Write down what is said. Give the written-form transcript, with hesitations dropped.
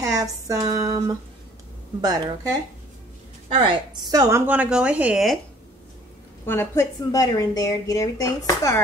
Have some butter, okay? All right, so I'm gonna go ahead, I'm gonna put some butter in there to get everything started.